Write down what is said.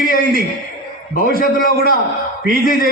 అయింది. భవిష్యత్తులో కూడా పీజీ.